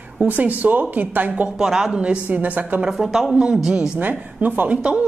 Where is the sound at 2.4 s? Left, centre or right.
Right.